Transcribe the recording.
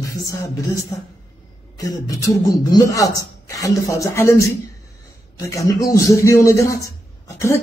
ብፍስሃ፣ ብደስታ፣ ገለ ብትርጉም፣ ብምልኣት ክሓልፍ ኣብዚ ዓለም እዚ በቃ ንዕኡ ዘድልዮ ነገራት ኣብቲ።